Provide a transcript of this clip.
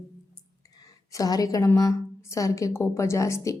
ಸಾರಿ ಕಣಮ್ಮ, ಸರ್ಗೆ ಕೋಪ ಜಾಸ್ತಿ.